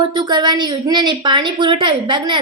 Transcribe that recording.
પહોંચતું કરવાની યોજનાને પાણી પુરવઠા વિભાગના.